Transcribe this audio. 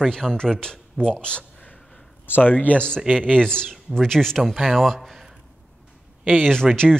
300 watts. So yes, it is reduced on power. It is reduced.